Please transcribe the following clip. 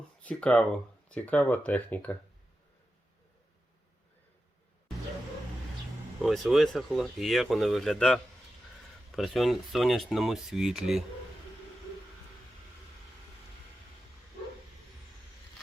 Цікаво, цікава техніка. Ось висохло і як воно виглядає при сонячному світлі.